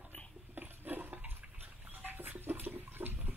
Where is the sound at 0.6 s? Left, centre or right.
Right.